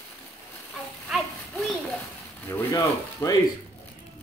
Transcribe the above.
I squeeze it. Here we go. Squeeze.